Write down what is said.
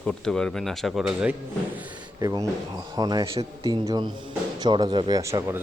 করতে পারবেন আশা করা যায়, এবং অনায়াসে তিনজন চড়া যাবে আশা করা।